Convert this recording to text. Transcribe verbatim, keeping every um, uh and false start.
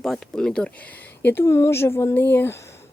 Багато помідор. Я думаю, може, вони.